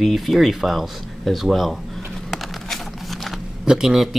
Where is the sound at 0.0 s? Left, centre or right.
Centre.